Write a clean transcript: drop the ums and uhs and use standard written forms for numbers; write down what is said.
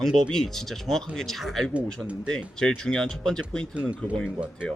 방법이 진짜 정확하게 잘 알고 오셨는데 제일 중요한 첫 번째 포인트는 그거인 것 같아요.